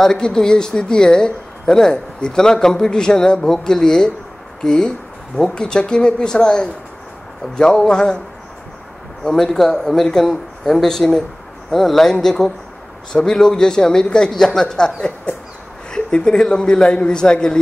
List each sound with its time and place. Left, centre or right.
0.0 s speech: centre
9.2 s speech: centre